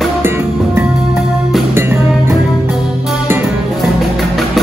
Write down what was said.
(no speech)